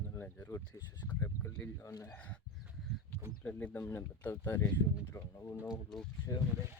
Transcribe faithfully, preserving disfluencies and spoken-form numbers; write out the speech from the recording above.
ચેનલને જરૂરથી સબસ્ક્રાઈબ કરી લેજો અને કમ્પ્લીટલી તમને બતાવતા રહીશું મિત્રો. નવું નવું લુક છે આપણે.